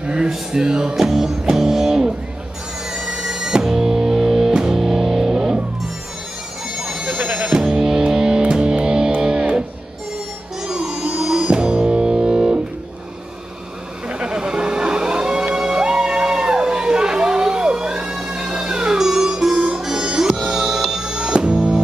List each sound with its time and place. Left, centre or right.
0.0 s a sound: right
0.5 s music: centre
6.8 s music: centre
7.1 s music: right
7.5 s music: centre
14.0 s vehicle: right
15.5 s music: centre